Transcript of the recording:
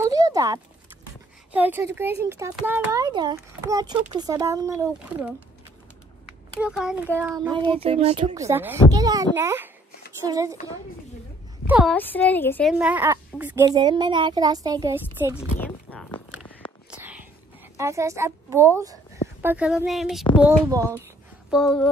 Oluyor da. Şöyle çocuklar için kitaplar var da. Bunlar çok kısa. Ben bunları okurum. Yok anne, gel almaya bunlar çok güzel. Gel anne. Şurada. Tamam, sırayla gezelim. Ben gezelim. Ben arkadaşlara göstereyim. Arkadaşlar bol. Bakalım neymiş? Bol bol. Bol.